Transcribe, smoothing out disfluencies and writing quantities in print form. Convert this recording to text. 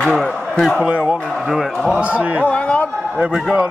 Do it. People here wanting to do it. They want to see it. Oh, hang on. Here we go.